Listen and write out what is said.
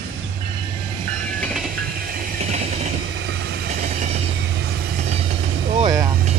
Oh yeah.